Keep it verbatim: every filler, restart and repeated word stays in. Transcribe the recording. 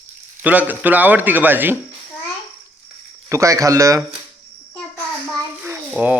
तुला तुला आवडती का भाजी? तू काय खाल्लं? ओ.